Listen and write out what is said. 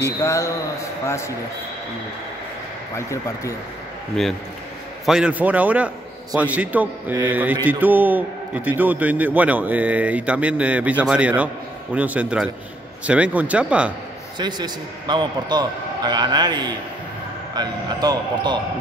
Complicados, fáciles, cualquier partido. Bien. Final Four ahora, Juancito, sí, Instituto, bueno, y también Villa María, ¿no? Unión Central. Sí. ¿Se ven con chapa? Sí, sí, sí. Vamos por todo, a ganar y a todo, por todo.